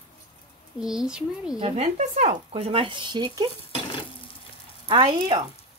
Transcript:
Ixi, Maria. Tá vendo, pessoal? Coisa mais chique. Aí, ó.